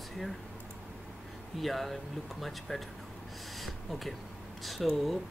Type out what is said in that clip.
Here, yeah, look much better now. Okay, so.